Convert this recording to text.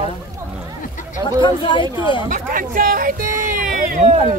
박항서 화이팅! 박항서 화이팅!